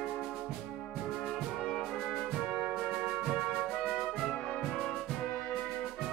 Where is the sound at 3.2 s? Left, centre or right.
Centre.